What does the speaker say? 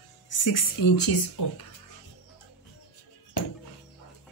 6 inches up.